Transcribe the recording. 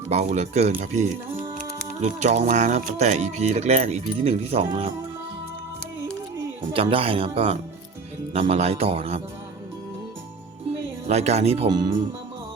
เบาเหลือเกินครับพี่ หลุดจองมานะครับตั้งแต่ EP แรกๆ EP ที่1ที่2นะครับ ผมจำได้นะครับก็ นำมาไลฟ์ต่อนะครับ รายการนี้ผม